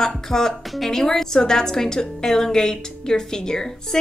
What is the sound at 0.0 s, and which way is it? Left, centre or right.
Music, centre.